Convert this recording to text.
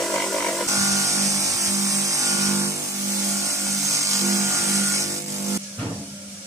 (no speech)